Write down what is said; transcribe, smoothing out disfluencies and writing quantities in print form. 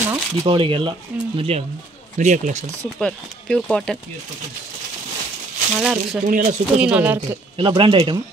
ದೀಪಾವಳಿಗೆಲ್ಲ நிறைய நிறைய collection. Super pure cotton நல்லா இருக்கு சார். துணி எல்லாம் சூப்பர். துணி நல்லா இருக்கு. எல்லாம் பிராண்ட் ஐட்டம்.